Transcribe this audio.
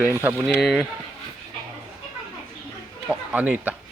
파분일. 안에 있다.